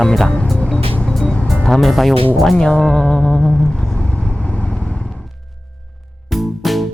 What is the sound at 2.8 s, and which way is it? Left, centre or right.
Music, centre.